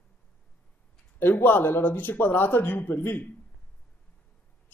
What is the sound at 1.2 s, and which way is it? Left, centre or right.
Speech, left.